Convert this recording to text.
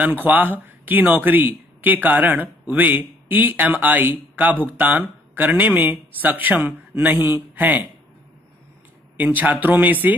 तनख्वाह की नौकरी के कारण वे EMI का भुगतान करने में सक्षम नहीं हैं। इन छात्रों में से।